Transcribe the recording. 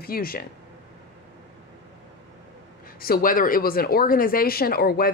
Confusion. So whether it was an organization or whether